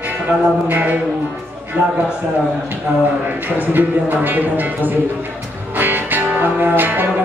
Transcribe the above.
Saka lamang na ilagak sa civilian detention facility. Ang